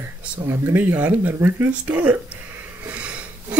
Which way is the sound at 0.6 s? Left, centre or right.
Right.